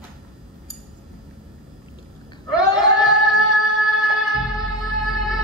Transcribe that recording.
(no speech)